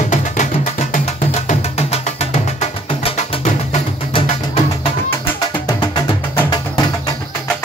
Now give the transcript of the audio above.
(no speech)